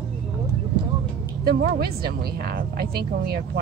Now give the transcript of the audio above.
The more wisdom we have, I think when we acquire.